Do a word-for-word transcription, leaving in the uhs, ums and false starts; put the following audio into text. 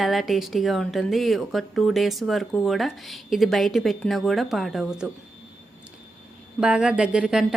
చాలా టేస్టీగా ఉంటుంది. ఒక టూ డేస్ వరకు కూడా ఇది బయట పెట్టినా కూడా పాడవదు. బాగా దగ్గరికంట.